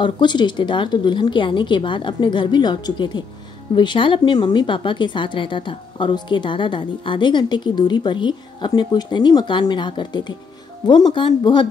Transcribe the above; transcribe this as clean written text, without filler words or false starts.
और कुछ रिश्तेदार तो दुल्हन के आने के बाद अपने घर भी लौट चुके थे। विशाल अपने मम्मी पापा के साथ रहता था और उसके दादा दादी आधे घंटे की दूरी पर ही अपने पुश्तैनी मकान में रहा करते थे। वो मकान बहुत